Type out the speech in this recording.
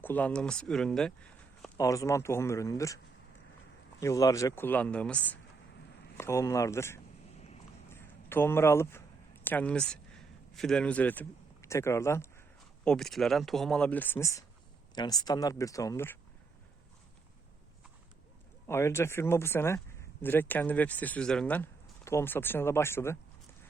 Kullandığımız ürün de Arzuman tohum ürünüdür. Yıllarca kullandığımız tohumlardır. Tohumları alıp kendiniz fidelerinizi üretip tekrardan o bitkilerden tohum alabilirsiniz. Yani standart bir tohumdur. Ayrıca firma bu sene direkt kendi web sitesi üzerinden tohum satışına da başladı.